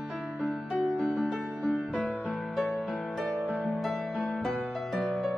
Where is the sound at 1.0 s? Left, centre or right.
Centre.